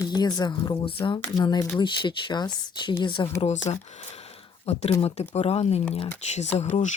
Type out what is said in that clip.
Є загроза на найближчий час, чи є загроза отримати поранення, чи загрожує.